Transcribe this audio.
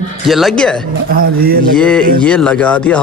ये लग गया है? हाँ जी, ये लगा दिया।